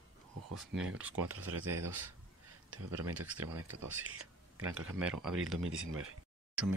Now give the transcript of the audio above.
Ojos negros, 4 o 3 dedos. Temperamento extremadamente dócil. Gran Cajamero, abril 2019.